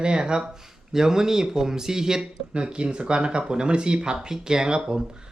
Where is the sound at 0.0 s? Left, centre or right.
Right.